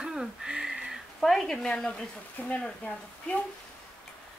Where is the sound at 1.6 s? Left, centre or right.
Centre.